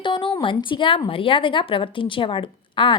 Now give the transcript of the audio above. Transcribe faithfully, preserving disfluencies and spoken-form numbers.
తోనూ మంచిగా మర్యాదగా ప్రవర్తించేవాడు. ఆ.